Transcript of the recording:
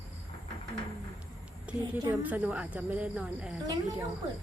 ที่เดิมสโนว์อาจจะไม่ได้นอนแอร์ งั้น กับพี่เดียว ไม่ต้องเปิด